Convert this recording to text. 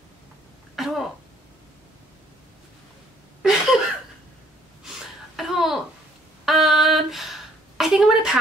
I think I'm gonna